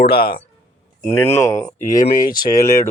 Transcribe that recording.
కూడా నిన్ను ఏమీ చేయలేడు.